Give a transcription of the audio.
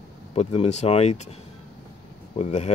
Put them inside with the